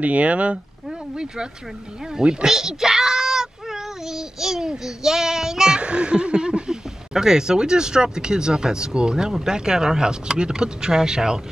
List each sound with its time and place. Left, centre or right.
0.0 s speech: right
1.1 s speech: right
2.4 s speech: centre
5.8 s speech: right